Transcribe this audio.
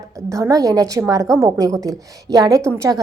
धन येण्याचे मार्ग मोकळे होतील. याने तुमच्या